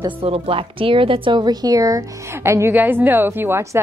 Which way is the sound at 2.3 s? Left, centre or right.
Right.